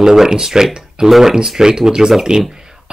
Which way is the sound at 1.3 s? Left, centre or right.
Centre.